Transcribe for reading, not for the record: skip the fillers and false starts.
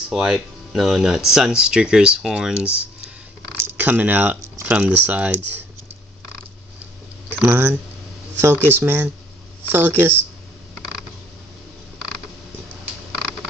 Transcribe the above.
Swipe, no, not Sunstreaker's horns coming out from the sides. Come on, focus, man, focus.